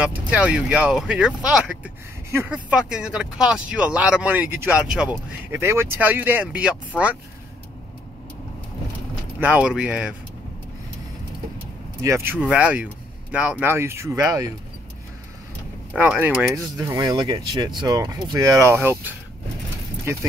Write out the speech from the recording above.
To tell you, yo, you're fucked. You're fucking, it's gonna cost you a lot of money to get you out of trouble. If they would tell you that and be up front, now what do we have? You have true value. Now he's true value. Well, anyway, it's just a different way to look at shit. So hopefully that all helped get things.